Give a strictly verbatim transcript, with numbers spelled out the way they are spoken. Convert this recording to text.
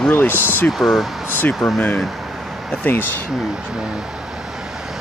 Really super, super moon. That thing is huge, man.